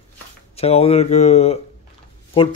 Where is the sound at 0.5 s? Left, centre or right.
Left.